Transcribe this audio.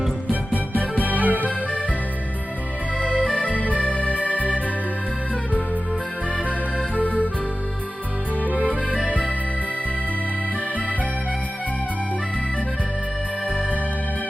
(no speech)